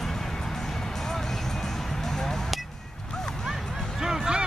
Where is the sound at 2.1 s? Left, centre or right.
Centre.